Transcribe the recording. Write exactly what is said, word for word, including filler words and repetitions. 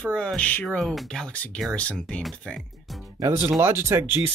For a Shiro Galaxy Garrison themed thing. Now this is a Logitech G.